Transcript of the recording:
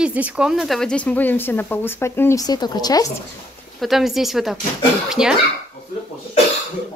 Здесь комната, вот здесь мы будем все на полу спать. Ну, не все, только часть. Потом здесь вот так вот кухня.